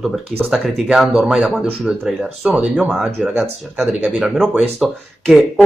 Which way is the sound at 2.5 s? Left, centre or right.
Right.